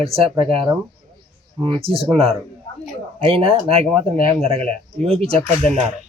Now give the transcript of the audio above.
1,00,000 ప్రకారం తీసుకున్నారు. అయినా నాకు మాత్రం న్యాయం జరగలే. ఎవరికి చెప్పొద్దన్నారు.